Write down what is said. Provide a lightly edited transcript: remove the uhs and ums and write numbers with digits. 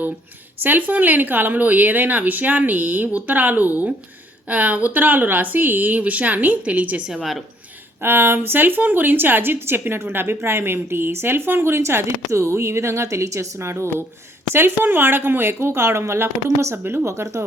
Cell phone లేని కాలంలో ఏదైనా విషయాన్ని ఉత్తరాలు రాసి విషయాన్ని తెలియచేసేవారు. సెల్ ఫోన్ గురించి అజిత్ చెప్పినటువంటి అభిప్రాయం ఏమిటి? సెల్ ఫోన్ గురించి అజిత్ ఈ విధంగా తెలియచేస్తున్నాడు. సెల్ ఫోన్ వాడకము ఎక్కువ కావడం వల్ల కుటుంబ సభ్యులు ఒకరితో